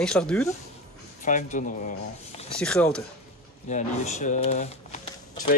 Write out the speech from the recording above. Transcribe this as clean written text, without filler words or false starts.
Eén slag duurder? €25. Is die groter? Ja, die is